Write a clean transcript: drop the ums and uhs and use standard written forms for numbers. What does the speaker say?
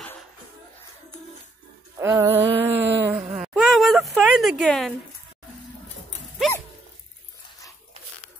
Wow, what a find again!